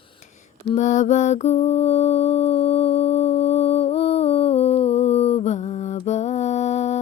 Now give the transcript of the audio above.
বাবা গো বাবা।